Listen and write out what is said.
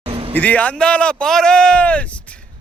ఇది అందాల ఫారెస్ట్.